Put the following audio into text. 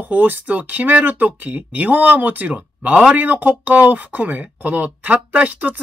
放出を決めるとき、日本はもちろん、周りの国家を含め、このたった一つ。